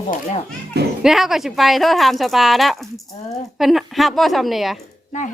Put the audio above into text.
บอกแล้ว นี่เฮาก็สิไปโทรถามสปาแล้ว เออ เพิ่นฮับบ่ซำนี่อะ